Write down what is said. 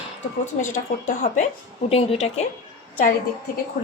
তো প্রথমে যেটা করতে হবে, পুডিং দুইটাকে চারিদিক থেকে খুলে।